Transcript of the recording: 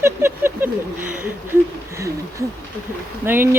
Nangingi.